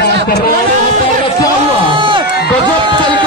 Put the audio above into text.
कर रहा है, यहाँ पर क्या हुआ, गजब तरीके।